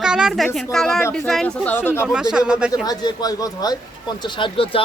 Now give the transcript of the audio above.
Colour দেখেন, colour design খুব সুন্দর মাশাআল্লাহ। দেখেন ভাই, যে কয় গজ হয় 50-60 গজ।